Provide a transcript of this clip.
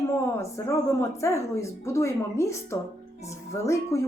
Зробимо цеглу і збудуємо місто з великою.